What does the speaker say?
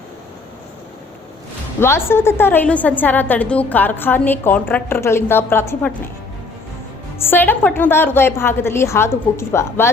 ವಾಸವದತ್ತ ರೈಲು ಸಂಚಾರ ತಡೆದು ಕಾರ್ಖಾನೆ ಕಾಂಟ್ರಾಕ್ಟರ್ಗಳಿಂದ ಪ್ರತಿಭಟನೆ. ಸೇಡಂ ಪಟ್ಟಣದ ಹೃದಯ ಭಾಗದಲ್ಲಿ ಹಾದು ಹೋಗಿರುವ.